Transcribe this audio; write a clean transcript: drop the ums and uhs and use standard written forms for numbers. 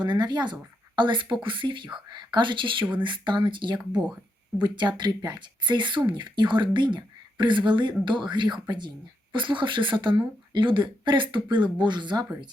Не нав'язував, але спокусив їх, кажучи, що вони стануть як боги. Буття 3.5. Цей сумнів і гординя призвели до гріхопадіння. Послухавши сатану, люди переступили Божу заповідь.